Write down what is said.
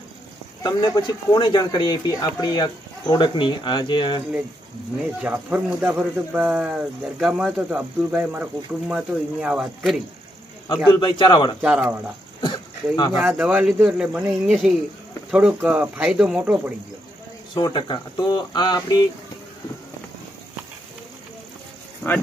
તમને પછી કોણે જાણકારી આપી આપણી આ પ્રોડક્ટની? આ જે એટલે મેં જાફર મુદાફર તો દરગાહમાં હતો, તો અબ્દુલભાઈ મારા કુટુંબમાં હતો, અહીંયા આ વાત કરી. અબ્દુલભાઈ ચારાવાળા. ચારાવાળા. તો અહીંયા આ દવા લીધું એટલે મને અહીંયાથી થોડોક ફાયદો મોટો પડી ગયો. 100%. તો આ આપણી આ